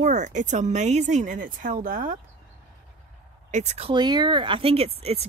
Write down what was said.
It's amazing, and it's held up. It's clear. I think it's